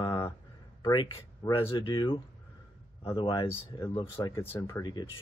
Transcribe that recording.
brake residue. Otherwise, it looks like it's in pretty good shape.